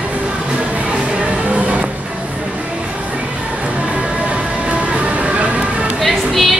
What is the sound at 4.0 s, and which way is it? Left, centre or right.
Music, right.